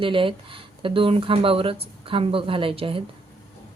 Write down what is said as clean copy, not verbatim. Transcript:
आहेत, त्या दोन खांबावरच खांब घालायचे आहेत.